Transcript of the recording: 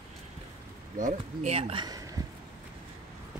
Got it? Yeah.